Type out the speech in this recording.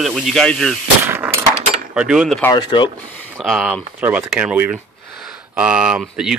That when you guys are doing the Powerstroke, sorry about the camera weaving, that you